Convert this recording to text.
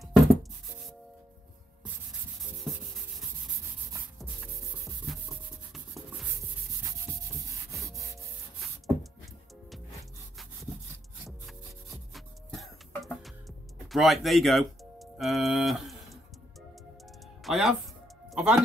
Right, there you go. I've added